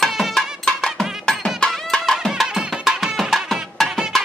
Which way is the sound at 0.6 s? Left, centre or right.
Centre.